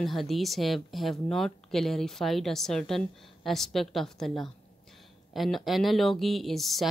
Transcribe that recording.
Hadith have not clarified a certain aspect of the law. An analogy is.